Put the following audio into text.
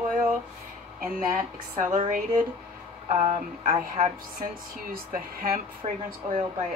Oil, and that accelerated. I have since used the hemp fragrance oil by